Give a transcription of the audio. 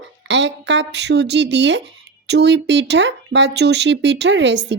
1 cup সুজি দিয়ে চুই পিঠা বা চুষি পিঠার রেসিপি।